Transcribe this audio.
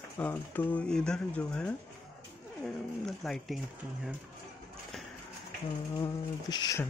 तो इधर जो है लाइटें लगी हैं।